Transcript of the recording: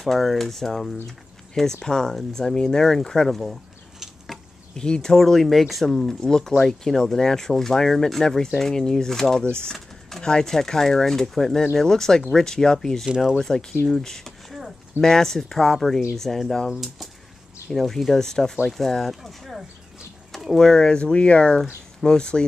Far as his ponds, I mean, they're incredible. He totally makes them look like, you know, the natural environment and everything, and uses all this high-tech, higher-end equipment. And it looks like rich yuppies, you know, with like huge, massive properties. And, you know, he does stuff like that. Oh, sure. Whereas we are mostly